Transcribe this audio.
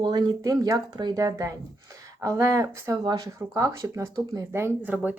Тим, як пройде день. Але все в ваших руках, щоб наступний день зробити.